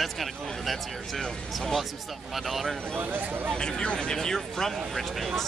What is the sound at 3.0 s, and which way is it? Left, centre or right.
Speech, right.